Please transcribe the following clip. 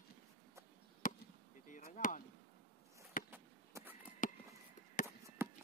Titira yan.